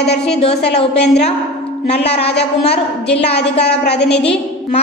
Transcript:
కార్యదర్శి దోసల ఉపేంద్ర, నల్ల రాజకుమార్, జిల్లా అధికార ప్రతినిధి.